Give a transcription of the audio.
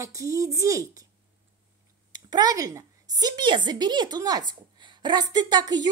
Такие идейки. Правильно, себе забери эту Надьку. Раз ты так ее